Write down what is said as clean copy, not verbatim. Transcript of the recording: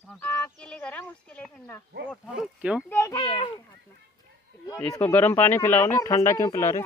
आपके लिए गर्म, उसके लिए ठंडा। क्यों? इसको गर्म पानी पिलाओ ना, ठंडा क्यों पिला रहे?